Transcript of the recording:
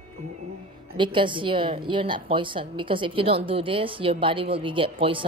Oo. Because you're not poisoned. Because if you don't do this, your body will be get poisoned.